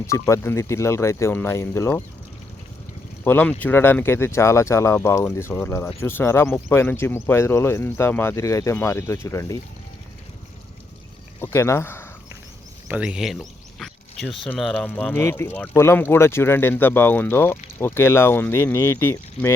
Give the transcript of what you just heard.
నుంచి 18 టిల్లర్లు అయితే ఉన్నాయి ఇందులో. పొలం చూడడానికి అయితే చాలా చాలా బాగుంది సోదరులారా. చూస్తున్నారా, 30 నుంచి 35 రోజులు ఎంత మాదిరిగా అయితే మారిందో చూడండి. ఓకేనా? 15 చూస్తున్నారా? నీటి పొలం కూడా చూడండి ఎంత బాగుందో, ఒకేలా ఉంది. నీటి.